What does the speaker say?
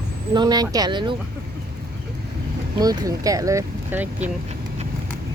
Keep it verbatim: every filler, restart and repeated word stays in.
น้องแนนแกะเลยลูก มือถึงแกะเลย จะได้กิน